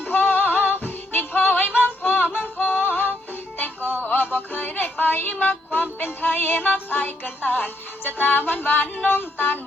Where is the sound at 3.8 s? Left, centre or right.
Right.